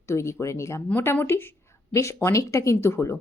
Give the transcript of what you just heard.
তৈরি করে নিলাম। মোটামুটি বেশ অনেকটা কিন্তু হলো।